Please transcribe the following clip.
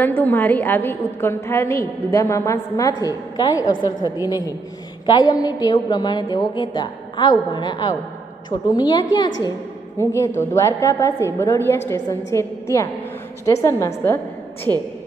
પરંતુ મારી આવી ઉત્કંઠાની દુદામામા માથે કાંઈ અસર થતી નહીં. કાયમની ટેવ પ્રમાણે તેઓ કહેતા, "આવ ભાણા, આવ. છોટુમિયાં ક્યાં છે?" હું કહેતો, "દ્વારકા પાસે બરડિયા સ્ટેશન છે ત્યાં સ્ટેશન માસ્તર છે."